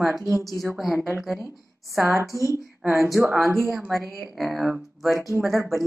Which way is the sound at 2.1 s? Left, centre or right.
Right.